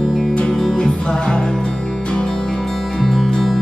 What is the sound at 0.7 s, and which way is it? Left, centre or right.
Music, centre.